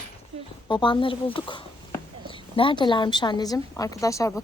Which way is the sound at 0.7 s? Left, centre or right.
Centre.